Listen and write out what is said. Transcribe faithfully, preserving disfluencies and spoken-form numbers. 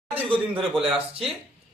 দীর্ঘদিন ধরে বলে আসছি।